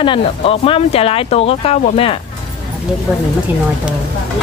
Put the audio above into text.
นั่นออกมามันจะหลายโตก็เก้าบ่แม่ เล็กเบิดนี่มันสิน้อยโต